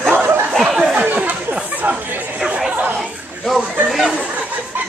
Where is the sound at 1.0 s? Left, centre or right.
Right.